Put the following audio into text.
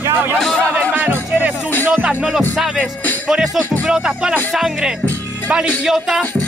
Ya lo sabes, hermano, si eres un notas, no lo sabes. Por eso tú brotas toda la sangre. ¿Vale, idiota?